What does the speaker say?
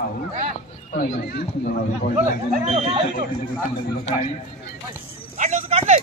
সুন্দরভাবে বলটি। খেলাড়ি।